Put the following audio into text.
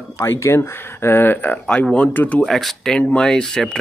I want to extend my